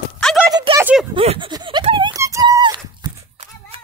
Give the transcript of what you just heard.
I'm going to get you! I'm going to get you!